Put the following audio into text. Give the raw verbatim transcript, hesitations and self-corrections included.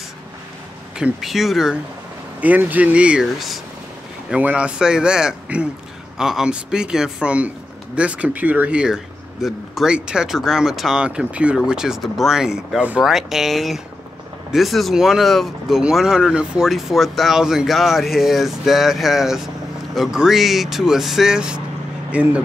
Computer engineers. And when I say that, I'm speaking from this computer here, the great Tetragrammaton computer, which is the brain. The brain. This is one of the one hundred forty-four thousand Godheads that has agreed to assist in the